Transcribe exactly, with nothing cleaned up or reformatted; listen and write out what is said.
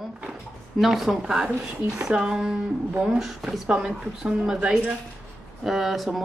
Não são caros e são bons, principalmente porque são de madeira, uh, são.